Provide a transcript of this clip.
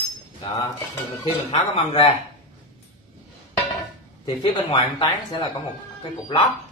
Đó, khi mình tháo cái mâm ra thì phía bên ngoài con tán sẽ là có một cái cục lót.